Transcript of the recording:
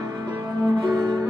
(no speech)